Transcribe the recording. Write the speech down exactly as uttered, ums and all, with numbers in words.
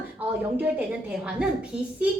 어, 연결되는 대화는 BC.